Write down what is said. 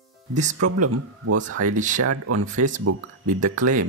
This problem was highly shared on Facebook with the claim.